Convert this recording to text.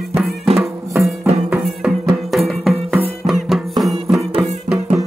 (no speech)